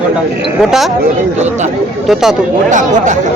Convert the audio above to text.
गोटा? तोता तो। गोटा।